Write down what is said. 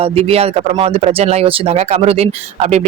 திவ்யா அதுக்கப்புறமா வந்து பிரஜன்லாம் யோசிச்சிருந்தாங்க. கமருதீன் அப்படி இப்படி.